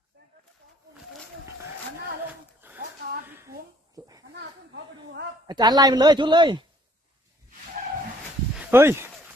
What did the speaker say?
อาจารย์ไล่มันเลยจุดเลย เฮ้ย